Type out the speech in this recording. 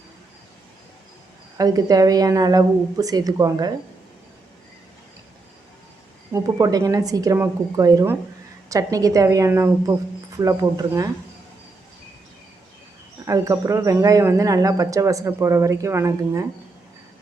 அதுக்கு தேவையான அளவு உப்பு சேர்த்துக்கோங்க. உப்பு போட்டிங்கன்னா சீக்கிரமாக குக் ஆயிரும். சட்னிக்கு தேவையான உப்பு ஃபுல்லாக போட்டுருங்க. அதுக்கப்புறம் வெங்காயம் வந்து நல்லா பச்சை வாசனை போகிற வரைக்கும் வணக்குங்க.